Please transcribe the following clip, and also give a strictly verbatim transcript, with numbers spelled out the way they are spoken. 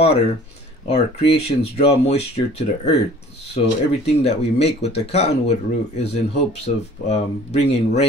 Water, our creations draw moisture to the earth. So everything that we make with the cottonwood root is in hopes of um, bringing rain.